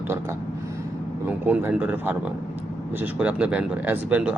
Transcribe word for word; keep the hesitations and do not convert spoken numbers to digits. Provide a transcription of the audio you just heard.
দরকার এবং কোন ভেন্ডরের ফার্মার, বিশেষ করে আপনার vendor, as vendor.